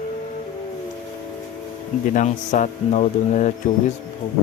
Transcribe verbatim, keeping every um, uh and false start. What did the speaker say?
दिनांक सात नऊ दोन हजार चोवीस.